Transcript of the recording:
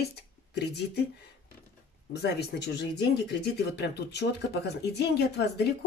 Есть кредиты, зависть на чужие деньги, кредиты, вот прям тут четко показано. И деньги от вас далеко.